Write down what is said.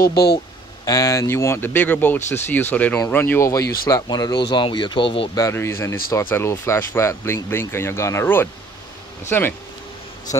Boat and you want the bigger boats to see you so they don't run you over, you slap one of those on with your 12-volt batteries and it starts a little flash flat blink blink and you're gonna road. You see me? So.